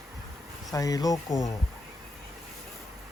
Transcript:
ใส่โลโก้